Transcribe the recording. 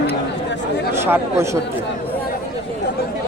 60-65।